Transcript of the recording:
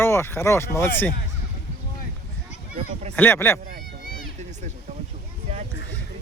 Хорош, хорош, молодцы. Глеб, Глеб. Ты не слышал, Ковальчук. Сядь и посмотри.